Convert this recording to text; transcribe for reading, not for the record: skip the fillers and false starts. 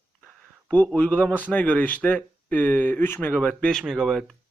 Bu uygulamasına göre işte 3 MB, 5 MB.